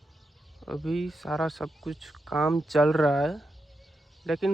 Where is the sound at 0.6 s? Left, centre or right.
Centre.